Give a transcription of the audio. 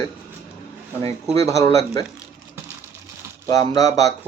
মানে খুবই ভালো লাগবে। তো আমরা।